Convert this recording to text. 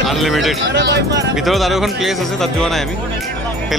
Unlimited. ভিতৰত আৰু এখন প্লেচ আছে, তাত যোৱা নাই আমি।